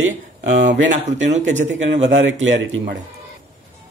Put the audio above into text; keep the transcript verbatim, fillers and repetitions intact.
Van આકૃતિનું, કે જેથી કરીને વધારે ક્લિયરિટી મળે.